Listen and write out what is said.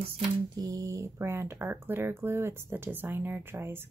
Using the brand Art Glitter Glue. It's the Designer Dries.